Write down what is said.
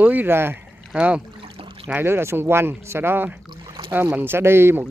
Lưới ra, thấy không? Rải lưới ra xung quanh, sau đó mình sẽ đi một.